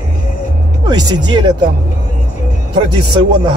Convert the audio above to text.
Ну и сидели там традиционно.